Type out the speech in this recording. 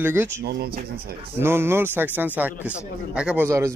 53 0088. 0088. Aka, bozoringiz.